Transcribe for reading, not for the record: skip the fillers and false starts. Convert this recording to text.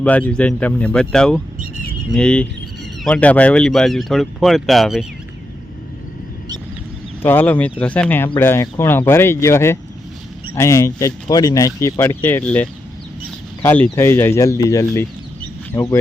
બાજુ જઈને તમને બતાવું ને એ મોટા ભાઈ ઓલી બાજુ થોડુંક ફોડતા આવે. તો હાલો મિત્રો, છે ને આપણે અહીંયા ખૂણો ભરાઈ ગયો છે. અહીંયા ક્યાંક ફોડી નાખવી પડશે એટલે ખાલી થઈ જાય જલ્દી જલ્દી. ઉપર.